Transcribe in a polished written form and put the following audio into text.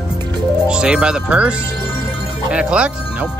Saved by the purse. And a collect? Nope.